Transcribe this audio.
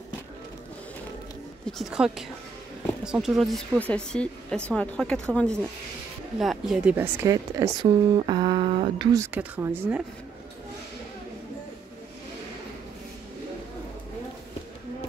Des petites croques. Elles sont toujours dispo, celles-ci. Elles sont à 3,99 €. Là, il y a des baskets. Elles sont à 12,99 €.